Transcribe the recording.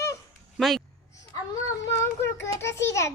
মাই। আম্মু আম্মু, কুরকুরেটা সিরা।